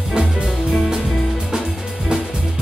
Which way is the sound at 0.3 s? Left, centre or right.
Centre.